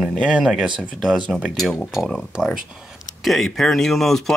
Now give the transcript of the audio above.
And in, I guess if it does, no big deal, we'll pull it out with pliers. Okay, pair of needle nose pliers.